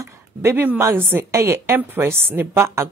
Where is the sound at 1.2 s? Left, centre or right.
Right.